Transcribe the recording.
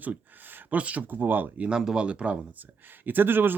Суть. Просто щоб купували і нам давали право на це. І це дуже важливо.